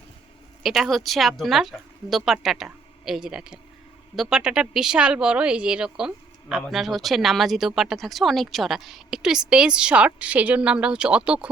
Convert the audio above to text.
এটা হচ্ছে আপনার দোপাট্টাটা, এই যে দেখেন দোপাট্টাটা বিশাল বড়, এই যে এরকম আপনার হচ্ছে নামাজি দোপাট্টা থাকছে, অনেক চড়া, একটু স্পেস শর্ট, সেই জন্য আমরা হচ্ছে অত।